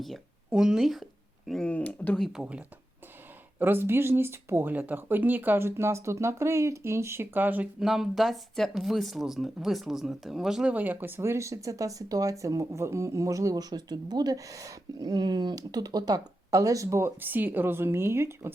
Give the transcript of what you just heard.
Є. У них другий погляд. Розбіжність в поглядах. Одні кажуть, нас тут накриють, інші кажуть, нам вдасться вислизнути. Можливо, якось вирішиться та ситуація, можливо, щось тут буде. Тут отак. Але ж бо всі розуміють,